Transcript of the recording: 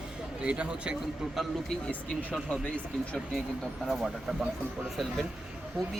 তো এটা হচ্ছে একদম total looking, screenshot হবে, স্ক্রিনশট নিয়ে কিন্তু আপনারা অর্ডারটা কনফার্ম করে ফেলবেন। খুবই।